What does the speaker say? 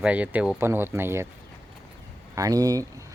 पाहिजे ते ओपन होत नाही आहेत आणि.